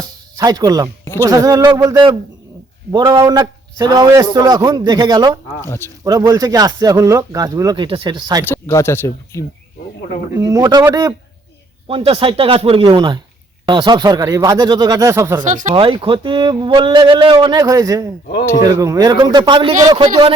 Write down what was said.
Side করলাম। প্রশাসনের লোক বলতে বড় বাবু না সেবাবু এসেছিল, এখন দেখে গেল। আচ্ছা। ওরা বলছে কি আসছে এখন লোক, গাছগুলো কেটে সেটা সাইড। গাছ আছে কি? মোটামুটি 50-60টা গাছ পড়ে গিয়ে মনে হয়। হ্যাঁ, সব সরকারি, বাদে যত গাছ আছে সব সরকারি। ক্ষয় ক্ষতি বললে গেলে অনেক হয়েছে, এরকম তো পাবলিকেরও ক্ষতি অনেক।